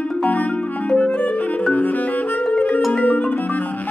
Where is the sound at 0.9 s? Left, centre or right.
Left.